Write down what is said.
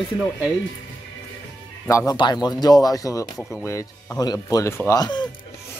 No A. No, I'm not buying one. No, that's gonna look fucking weird. I'm gonna get bullied for that.